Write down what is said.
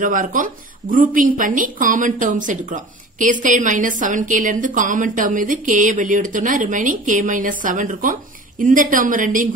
இருக்கும். குரூப்பிங் பண்ணி common terms எடுக்கிறோம். K square minus 7k ல இருந்து காமன் டேர்ம் இது, கே வெளியே எடுத்தோம்னா remaining K minus 7 இருக்கும். இந்த டேர்ம் ரெண்டையும்.